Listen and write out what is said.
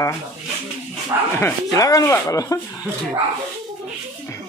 Silakan Pak kalau.